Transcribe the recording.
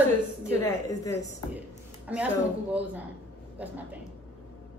To that is this. Yeah. I mean, I smoke hookah all the time. That's my thing.